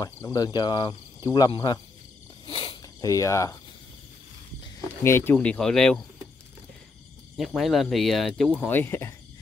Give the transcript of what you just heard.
Đóng đơn cho chú Lâm ha. Thì nghe chuông điện thoại reo, nhấc máy lên thì chú hỏi.